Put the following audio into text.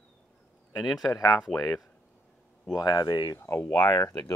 An end-fed half wave will have a wire that